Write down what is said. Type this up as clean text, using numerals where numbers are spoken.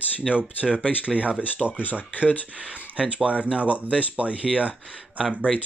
You know, to basically have it stock as I could. Hence why I've now got this by here ready to